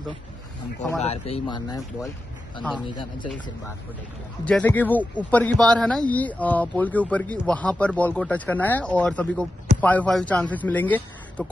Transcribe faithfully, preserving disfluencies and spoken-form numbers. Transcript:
तो हमको बाहर पे ही मारना है बॉल, अंदर हाँ। नहीं जाना चाहिए, सिर्फ बाहर को देखना। जैसे कि वो ऊपर की बार है ना, ये पोल के ऊपर की, वहां पर बॉल को टच करना है और सभी को five five chances मिलेंगे। तो।